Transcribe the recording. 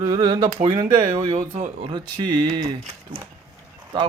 이런 다 보이는데, 요, 그렇지. 뚝.